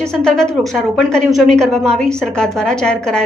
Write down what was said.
અંતર્ગત વૃક્ષારોપણ કરી ઉજવણી કરવામાં આવી. સરકાર દ્વારા જાહેર કરાયેલ.